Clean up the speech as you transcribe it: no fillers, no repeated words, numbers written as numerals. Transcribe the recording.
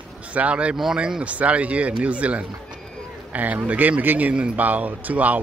Saturday morning, Saturday here in New Zealand, and the game beginning in about 2 hours.